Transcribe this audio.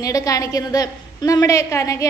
പിന്നീട് കാണിക്കുന്നത് നമ്മുടെ കനക.